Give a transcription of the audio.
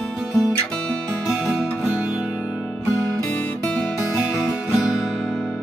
(no speech)